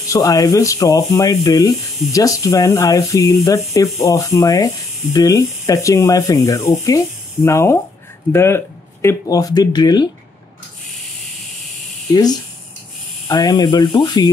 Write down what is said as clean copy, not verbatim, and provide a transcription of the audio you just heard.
So I will stop my drill just when I feel the tip of my drill touching my finger. Okay, now the tip of the drill is, I am able to feel.